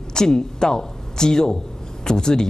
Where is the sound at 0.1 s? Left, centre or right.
Left.